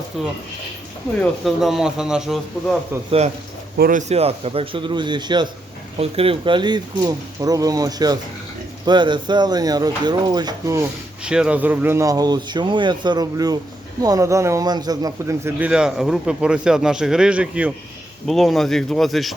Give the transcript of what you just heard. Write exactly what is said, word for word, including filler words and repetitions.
Ну і основна маса нашого господарства — це поросятка. Так що, друзі, зараз відкрив калітку, робимо зараз переселення, рокіровочку. Ще раз роблю наголос, чому я це роблю. Ну а на даний момент зараз знаходимося біля групи поросят наших рижиків. Було в нас їх двадцять штук.